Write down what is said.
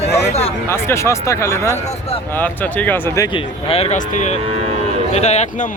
আজকে সস্তা খালি না? আচ্ছা ঠিক আছে, দেখি ভাইয়ের কাছ থেকে। এটা এক নম্বর।